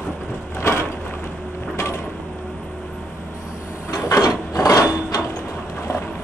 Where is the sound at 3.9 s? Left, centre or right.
Left.